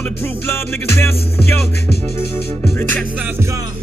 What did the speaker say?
Bulletproof love, niggas down since the yoke. Bitch, that's how it's gone.